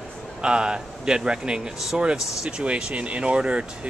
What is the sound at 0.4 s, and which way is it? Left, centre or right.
Speech, centre.